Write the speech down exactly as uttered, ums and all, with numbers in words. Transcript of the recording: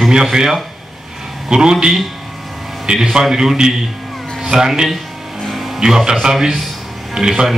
Tumia fare kurudi, ilifaa nirudi Sunday juu after service ilifaa.